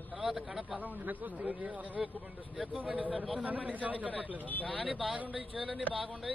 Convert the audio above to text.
తర్వాత కడప ఎక్కువ పండిస్తారు, మొత్తం పండించేది ఇక్కడే. కానీ బాగుండయి చేలన్నీ బాగుండయి.